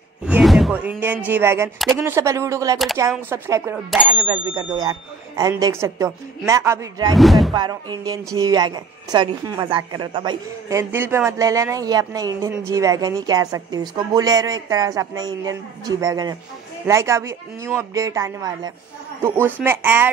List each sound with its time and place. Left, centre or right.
0.2 s a woman's voice: centre
7.2 s speech: centre
7.5 s a woman's voice: centre